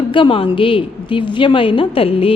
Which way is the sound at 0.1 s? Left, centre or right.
Centre.